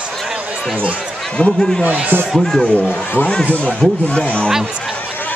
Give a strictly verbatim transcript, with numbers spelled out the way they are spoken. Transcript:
Number forty-nine, Seth Brindle grabs him and pulls him down.